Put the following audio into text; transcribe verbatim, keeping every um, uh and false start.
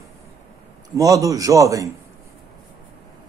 Modo jovem.